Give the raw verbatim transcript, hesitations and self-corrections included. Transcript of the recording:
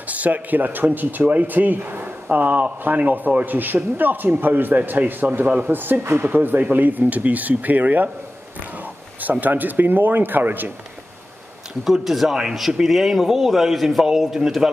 Circular twenty-two eighty, uh, planning authorities should not impose their tastes on developers simply because they believe them to be superior. Sometimes it's been more encouraging. Good design should be the aim of all those involved in the development.